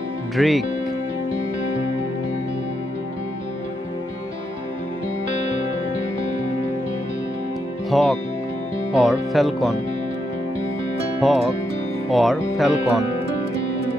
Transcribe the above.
Drake. Hawk or falcon. Hawk or falcon.